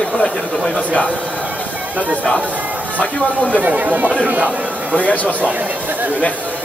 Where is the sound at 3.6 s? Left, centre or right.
Right.